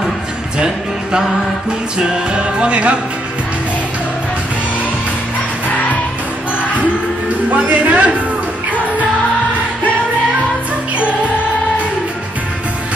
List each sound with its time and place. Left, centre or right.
2.0 s music: right
7.5 s speech: right